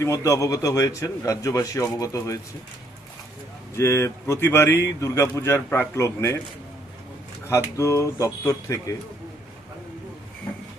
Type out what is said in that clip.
ইতিমধ্যে অবগত হয়েছেন, রাজ্যবাসী অবগত হয়েছে যে প্রতিবারই দুর্গাপূজার প্রাকলগ্নে খাদ্য দপ্তর থেকে।